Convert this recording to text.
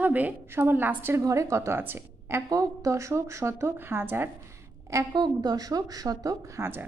হবে সবার লাস্টের ঘরে কত আছে, একক দশক শতক হাজার, একক দশক শতক হাজার।